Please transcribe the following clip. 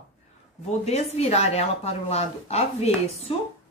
Vou desvirar ela para o lado avesso.